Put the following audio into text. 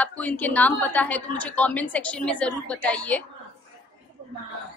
आपको इनके नाम पता है तो मुझे कमेंट सेक्शन में ज़रूर बताइए।